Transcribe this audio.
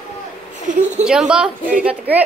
Jumba, you already got the grip.